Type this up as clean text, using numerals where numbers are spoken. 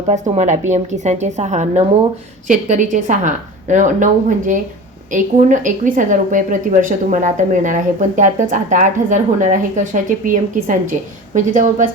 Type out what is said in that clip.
जवळपास तुम्हाला PM किसानचे 6, नमो शेतकरीचे 6, 9 म्हणजे एकूण 21,000 रुपये प्रतिवर्ष तुम्हाला आता मिळणार आहे. पण त्यातच आता 8,000 होणार आहे कशाचे? PM किसानचे. म्हणजे जवळपास.